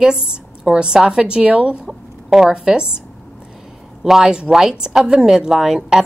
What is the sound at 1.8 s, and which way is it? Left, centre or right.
Speech, centre.